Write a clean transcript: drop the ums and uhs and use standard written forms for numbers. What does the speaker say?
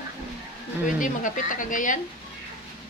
Pwede maghapit ta Cagayan.